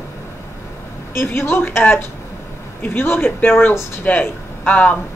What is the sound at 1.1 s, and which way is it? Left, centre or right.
Speech, left.